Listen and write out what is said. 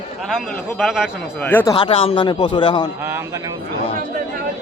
আলহামদুলিল্লাহ, খুব ভালো কালেকশন হচ্ছে ভাই। যেহেতু হাটে আমদানি প্রচুর এখন। হ্যাঁ, আমদানি হচ্ছে।